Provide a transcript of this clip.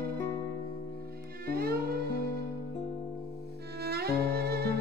(no speech)